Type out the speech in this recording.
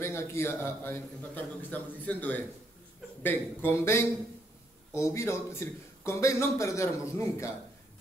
Ven aquí a empatar co que estamos dicendo é, ben, convén ouvir, é dicir, convén non perdermos nunca.